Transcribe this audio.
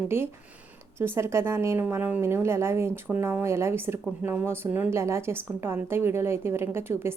చూసారు కదా, మనం మినుములు ఎలా వేయించుకున్నామో, ఎలా విసురుకుంటున్నామో, సున్నుండలు ఎలా చేసుకుంటామో అంతా వీడియోలో అయితే వివరంగా చూపిస్తాను.